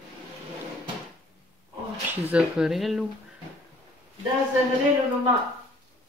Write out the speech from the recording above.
Și zăhărelul. Da, zăhărelul numai.